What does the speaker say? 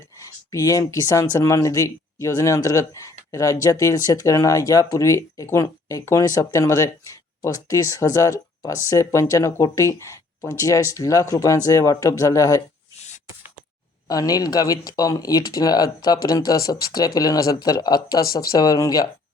PM किसान सन्मान निधी योजनेअंतर्गत राज्यातील शेतकऱ्यांना यापूर्वी एकूण 19 हप्त्यांमध्ये 35,595 कोटी 45 लाख रुपयांचे वाटप झाले आहे. अनिल गावित ओम यूट्यूब चॅनल आत्तापर्यंत सबस्क्राईब केलं नसेल तर आत्ता सबस्क्राईब करून घ्या.